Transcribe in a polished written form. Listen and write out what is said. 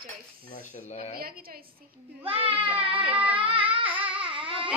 माशाल्लाह। भैया की चॉइस थी।